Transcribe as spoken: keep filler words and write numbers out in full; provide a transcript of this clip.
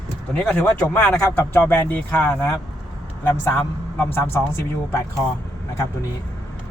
ตัวนี้ก็ถือว่าจบมากนะครับกับจอแบนดีคานะครับ แรมสาม ROM สามสิบสอง CPU แปด core นะครับตัวนี้